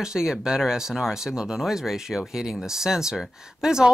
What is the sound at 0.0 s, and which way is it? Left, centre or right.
Speech, centre.